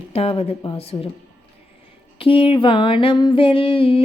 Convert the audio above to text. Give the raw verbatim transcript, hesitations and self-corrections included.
எட்டாவது பாசுரம். கீழ்வானம் வெள்ளி.